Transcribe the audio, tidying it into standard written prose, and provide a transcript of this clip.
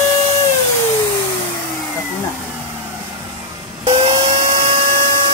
Stop muna.